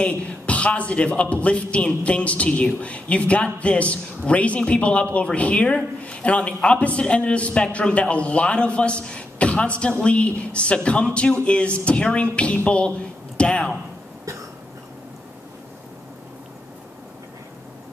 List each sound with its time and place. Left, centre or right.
0.0 s a man's voice: left